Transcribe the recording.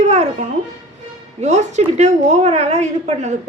இருக்கணும். யோசிச்சுக்கிட்டு ஓவராலாக இது பண்ணது.